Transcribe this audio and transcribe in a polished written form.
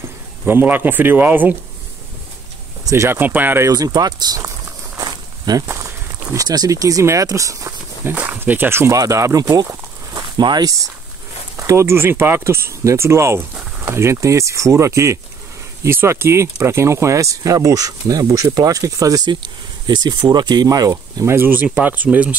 Vamos lá conferir o alvo. Vocês já acompanharam aí os impactos, né? Distância de 15 metros, né? Vê que a chumbada abre um pouco, mas todos os impactos dentro do alvo. A gente tem esse furo aqui. Isso aqui, para quem não conhece, é a bucha, né? A bucha plástica que faz esse furo aqui maior. Mas os impactos mesmo.